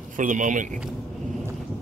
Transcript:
For the moment.